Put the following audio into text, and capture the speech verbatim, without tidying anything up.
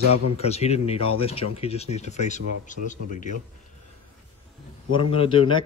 Of him because he didn't need all this junk. He just needs to face them up, so that's no big deal. What I'm gonna do next.